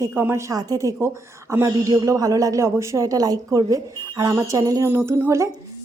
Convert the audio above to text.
থেকো, আমার সাথে থেকো। আমার ভিডিওগুলো ভালো লাগলে অবশ্যই একটা লাইক করবে, আর আমার চ্যানেলে নতুন হলে।